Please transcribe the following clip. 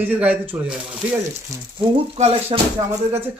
নিজের গাড়িতে চলে যাবে মাল, ঠিক আছে? বহুত কালেকশন আছে আমাদের কাছে।